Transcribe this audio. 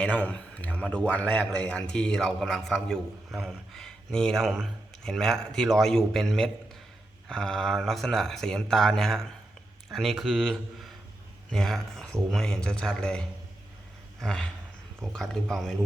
นะผมเดี๋ยวมาดูอันแรกเลยอันที่เรากำลังฟักอยู่นะผม นี่นะผมเห็นไหมฮะที่ลอยอยู่เป็นเม็ด ลักษณะสีน้ำตาลเนี่ยฮะ อันนี้คือ เนี่ยฮะซูมให้เห็นชัดๆเลย โฟกัสหรือเปล่าไม่รู้